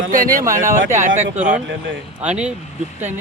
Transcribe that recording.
बिबट्याने मानावरती अटॅक करून आणि बिबट्याने.